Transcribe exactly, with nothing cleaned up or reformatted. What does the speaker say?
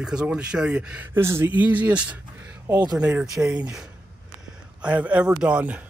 Because I want to show you, this is the easiest alternator change I have ever done.